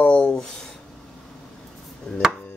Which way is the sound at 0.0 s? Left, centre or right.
Left.